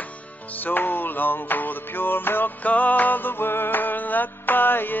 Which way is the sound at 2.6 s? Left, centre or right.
Left.